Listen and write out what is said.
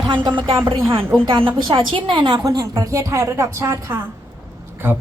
ธานกรรมการบริหารองค์การนักวิชาชีพในอนาคตแห่งประเทศไทยระดับชาติค่ะ ครับ